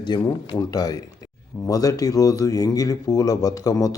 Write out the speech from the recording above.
ఉంటాయి. మొదటి రోజు ఎంగిలి పువ్వుల బతుకమ్మతో.